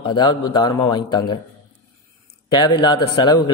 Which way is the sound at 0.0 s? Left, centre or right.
Centre.